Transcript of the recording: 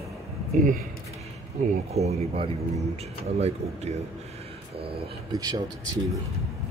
I don't want to call anybody rude. I like Oakdale. Big shout to Tina.